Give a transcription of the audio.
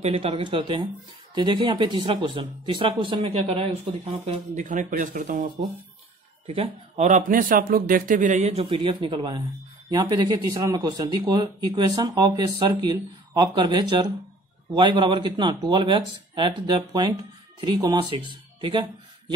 पहले टारगेट करते हैं। तो देखिए यहाँ पे तीसरा क्वेश्चन में क्या कर रहा है उसको दिखाने का प्रयास करता हूँ आपको, ठीक है। और अपने से आप लोग देखते भी रहिए जो पीडीएफ निकलवाए हैं। यहाँ पे देखिए तीसरा number question, the equation of a circle of curvature y बराबर कितना 12x at the point 3, 6, ठीक है।